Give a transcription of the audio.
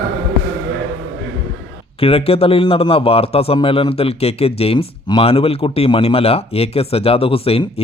കിഴക്കേത്തലയിൽ നടന്ന വാർത്താ സമ്മേളനത്തിൽ KK James, Manuel Kutty Manimala, AK Sajad Hussain,